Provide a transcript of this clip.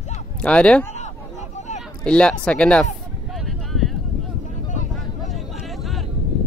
ആര്? ഇല്ല, second half.